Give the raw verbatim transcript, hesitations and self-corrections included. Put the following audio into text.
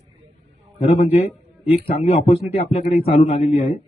खरं म्हणजे एक चांगली ऑपॉर्च्युनिटी आपल्याकडे चालून आलेली आहे.